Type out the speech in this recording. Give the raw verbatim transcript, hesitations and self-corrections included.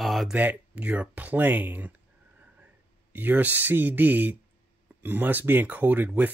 uh, that you're playing, your C D must be encoded with